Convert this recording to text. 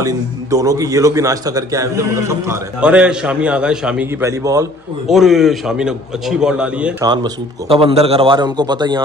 इन दोनों की, ये लोग भी नाश्ता करके आए हुए थे मगर सब खा रहे हैं। अरे शमी आ गए, शमी की पहली बॉल, और शमी ने अच्छी बॉल डाली है शान मसूद को। सब अंदर करवा रहे हैं, उनको पता है यहाँ।